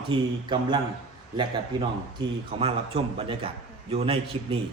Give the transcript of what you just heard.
ที่กำลังและกับพี่น้องที่เข้ามารับชมบรรยากาศอยู่ในคลิปนี้